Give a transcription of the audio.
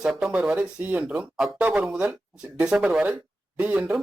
September வரை C என்றும், October முதல் டிசம்பர் வரை டி என்றும்.